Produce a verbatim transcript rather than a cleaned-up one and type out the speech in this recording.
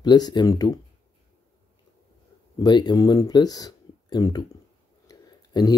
plus M two by M one plus M two, and here.